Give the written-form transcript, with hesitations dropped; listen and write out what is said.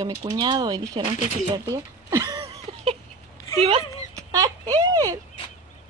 Mi cuñado y dijeron que si perdía. ¡Te ibas a caer!